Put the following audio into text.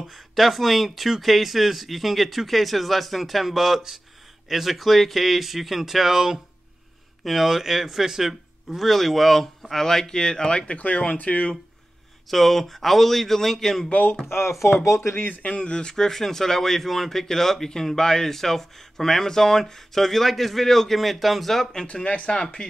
Definitely two cases. You can get two cases less than 10 bucks. It's a clear case. You can tell, you know, it fits it really well. I like it. I like the clear one too. So I will leave the link in both for both of these in the description, so that way if you want to pick it up, you can buy it yourself from Amazon. So if you like this video, give me a thumbs up. Until next time, peace.